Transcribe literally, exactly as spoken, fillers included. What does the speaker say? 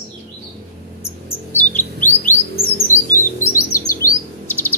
(no speech)